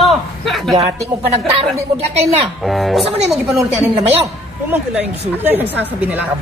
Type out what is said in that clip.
Yati mo pa nagtarong di mo di kay na. Usa man imong gipanulti ani nila mayaw? Umang kailangan gisulti. Ano pinagsasabi nila?